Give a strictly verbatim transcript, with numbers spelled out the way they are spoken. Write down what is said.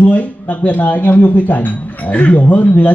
Chuối, đặc biệt là anh em yêu cây cảnh hiểu hơn về.